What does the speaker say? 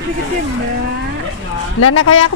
Gede, Mbak. Lah nek kaya aku.